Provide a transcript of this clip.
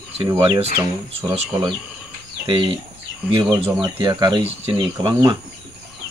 Chini warriors tongo Suraj Koloi tei Birbol Jamatia karwi chini kwbangma.